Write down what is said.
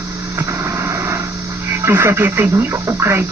Після 5 днів украй.